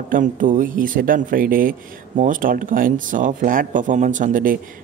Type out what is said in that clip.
Bottom too, he said on Friday. Most altcoins saw flat performance on the day.